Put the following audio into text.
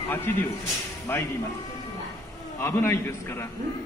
8両で参ります。危ないですから。